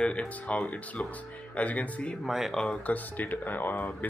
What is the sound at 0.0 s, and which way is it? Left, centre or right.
Speech, left.